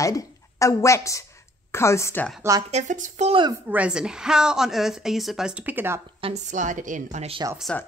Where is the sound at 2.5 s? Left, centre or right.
Right.